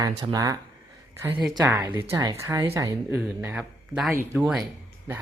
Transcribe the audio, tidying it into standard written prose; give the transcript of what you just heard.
การชำระ ค่าใช้จ่ายหรือจ่ายค่าใช้จ่ายอื่นๆนะครับ ได้อีกด้วยนะ